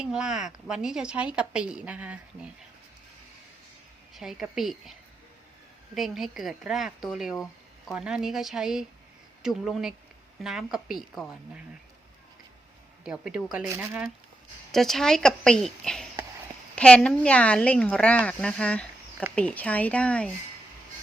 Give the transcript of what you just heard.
งราก วันนี้จะใช้กะปินะคะเนี่ย ใช้กะปิ เร่งให้เกิดรากตัวเร็ว ก่อนหน้านี้ก็ใช้ จุ่มลงในน้ำกะปิก่อนนะคะ เดี๋ยวไปดูกันเลยนะคะ จะใช้กะปิ แทนน้ำยาเร่งรากนะคะกะปิใช้ได้